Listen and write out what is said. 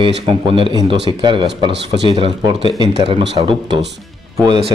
Descomponer en 12 cargas para su fácil transporte en terrenos abruptos. Puede ser